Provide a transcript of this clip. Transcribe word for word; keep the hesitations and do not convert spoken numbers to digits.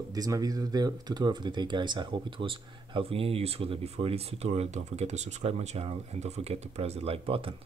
This is my video tutorial for today, guys. I hope it was helpful and useful. And before you leave this tutorial, don't forget to subscribe my channel and don't forget to press the like button.